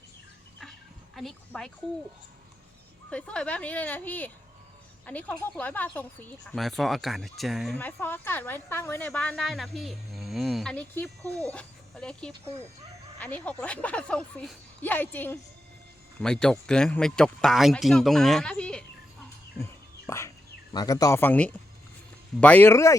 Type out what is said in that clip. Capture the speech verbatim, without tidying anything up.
อ่ะอันนี้ใบคู่ สวยๆแบบนี้เลยนะพี่ อันนี้ของหกร้อยบาทส่งฟรีค่ะ ไม้ฟอกอากาศนะจ๊ะ เป็นไม้ฟอกอากาศไว้ตั้งไว้ในบ้านได้นะพี่ อืม อันนี้คีบคู่เขาเรียกคีบคู่ อันนี้หกร้อยบาทส่งฟรี ใหญ่จริง ไม่จกนะไม่จกตาจริงๆตรงเนี้ย นะพี่ ไปมากันต่อฝั่งนี้ ใบเรื่อย